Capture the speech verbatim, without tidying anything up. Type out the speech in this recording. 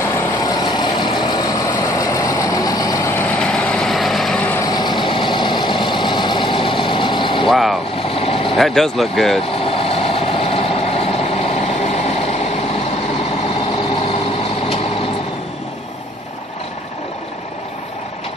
Wow, that does look good.